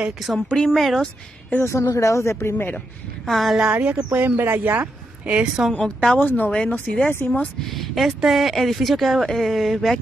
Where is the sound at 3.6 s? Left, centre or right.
Centre.